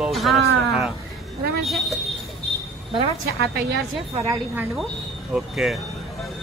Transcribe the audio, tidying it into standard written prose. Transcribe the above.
બહુ સરસ છે. હા, બરાબર છે, બરાબર છે. આ તૈયાર છે ફરાળી હાંડવો. ઓકે.